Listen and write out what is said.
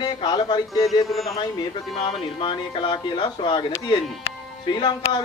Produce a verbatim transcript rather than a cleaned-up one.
කාල පරිච්ඡේදය තුල තමයි මේ ප්‍රතිමාව නිර්මාණය කළා කියලා සොයාගෙන තියෙන්නේ. ශ්‍රී ලංකාවේ.